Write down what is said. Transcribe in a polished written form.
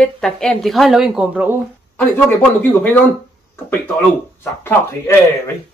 Tak em tikhan lo inkawm rawh u. Ani chuan kei pawh nukin ka phei dawn, ka peih tawh lo, zak thlak thei em mai.